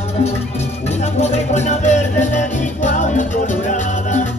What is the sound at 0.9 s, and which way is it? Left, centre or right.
Music, left.